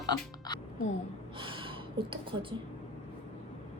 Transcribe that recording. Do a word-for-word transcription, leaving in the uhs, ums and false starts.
어. 어떡하지?